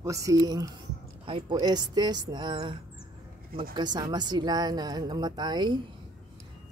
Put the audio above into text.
O si Hypoestes na magkasama sila na namatay.